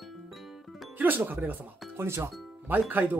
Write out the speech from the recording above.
ひろしの隠れ家様、こんにちは。毎回動